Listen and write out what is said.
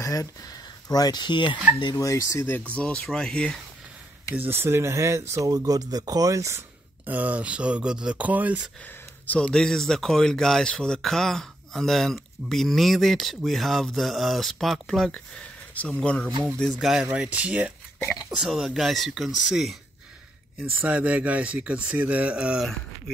Head right here, and then where you see the exhaust right here is the cylinder head. So we go to the coils. So this is the coil, guys, for the car, and then beneath it we have the spark plug. So I'm going to remove this guy right here so that, guys, you can see inside there. Guys, you can see the we